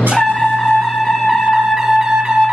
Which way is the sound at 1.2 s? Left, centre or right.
Centre.